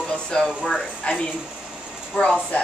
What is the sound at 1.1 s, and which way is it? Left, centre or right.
Speech, left.